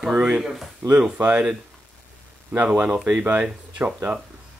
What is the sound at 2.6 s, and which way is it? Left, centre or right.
Speech, right.